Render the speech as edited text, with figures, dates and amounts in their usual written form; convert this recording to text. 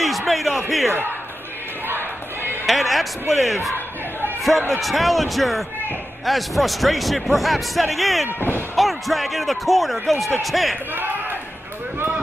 He's made of here. An expletive from the challenger as frustration perhaps setting in. Arm drag into the corner goes the champ.